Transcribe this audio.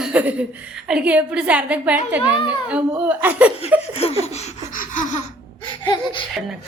అడిగి ఎప్పుడు సరదాగా పెడతాను. అమ్మో. నాకు.